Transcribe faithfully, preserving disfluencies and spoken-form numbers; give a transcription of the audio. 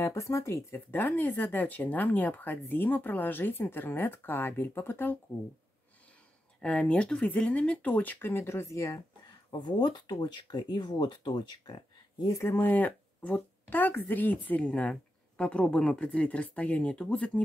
Посмотрите, в данной задаче нам необходимо проложить интернет-кабель по потолку между выделенными точками, друзья. Вот точка и вот точка. Если мы вот так зрительно попробуем определить расстояние, то будет не